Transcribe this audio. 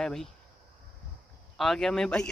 भाई, आ गया मैं भाई।